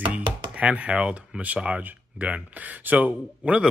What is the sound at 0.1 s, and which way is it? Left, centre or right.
A man's voice, right.